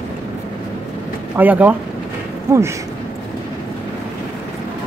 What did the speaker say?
Ọ ya gawa. Push.